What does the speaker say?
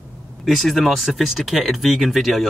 This is the most sophisticated vegan video you'll